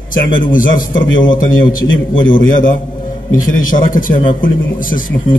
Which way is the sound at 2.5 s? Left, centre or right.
Left.